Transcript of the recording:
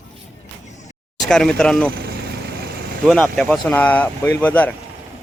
नमस्कार मित्रांनो, 2 हप्त्यापासून हा बैल बाजार.